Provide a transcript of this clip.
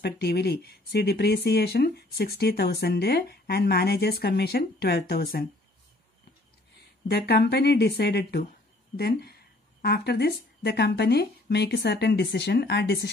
Respectively. See, depreciation 60,000 and manager's commission 12,000. The company decided to. Then after this, the company make a certain decision. ആ decision.